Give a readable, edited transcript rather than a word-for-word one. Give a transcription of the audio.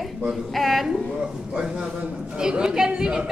And you can leave it.